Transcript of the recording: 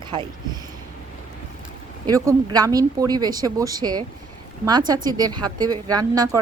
খাই। এরকম গ্রামীণ পরিবেশে বসে মা চাচিদের হাতে রান্না করা।